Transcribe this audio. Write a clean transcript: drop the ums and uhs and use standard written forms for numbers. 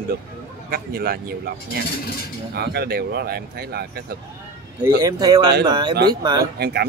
Được rất như là nhiều lộc nha. Đó, cái điều đó là em thấy là cái thực Thì em theo anh mà em biết mà. Đúng, em cảm.